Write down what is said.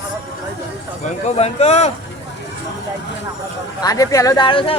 બંકો બંકો. આજે પહેલો દાડો છે.